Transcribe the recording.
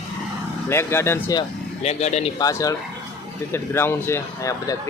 Lake garden છે. Lake ગાર્ડનની પાછળ cricket ground છે. અહીંયા બધા.